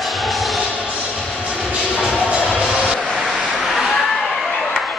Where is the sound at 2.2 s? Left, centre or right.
Centre.